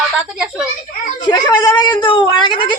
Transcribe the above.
তাড়াতাড়ি আসো। শেষ হয়ে যাবে কিন্তু, আর আগে।